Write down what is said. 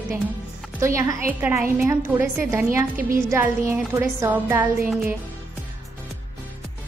हैं। तो यहाँ एक कढ़ाई में हम थोड़े से धनिया के बीज डाल दिए हैं, थोड़े सौंफ डाल देंगे।